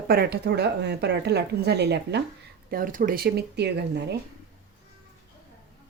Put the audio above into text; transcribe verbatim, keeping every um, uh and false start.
पराठा थोडा पराठा लाटून झालेला आहे आपला, त्यावर थोडेसे मी तीळ घालणार आहे.